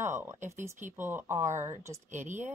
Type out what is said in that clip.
If these people are just idiots.